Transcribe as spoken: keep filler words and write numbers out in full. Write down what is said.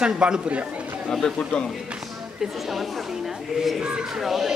And Bhanupriya. அப்படியே கூப்பிட்டு வாங்க. This is Helen Pravina. She's a six-year-old.